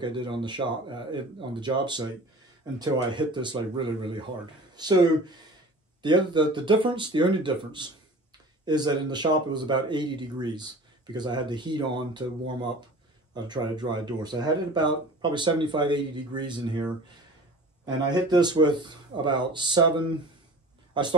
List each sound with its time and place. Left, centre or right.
0.0 s speech: centre
17.8 s speech: centre